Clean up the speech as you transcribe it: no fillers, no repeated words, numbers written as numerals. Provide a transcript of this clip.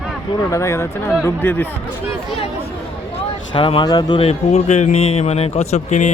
পুরোটা দেখা যাচ্ছে না, ডুব দিয়ে দিচ্ছে। সারা মাজার দূরে এই পুকুরকে নিয়ে মানে কচ্ছপকে নিয়ে।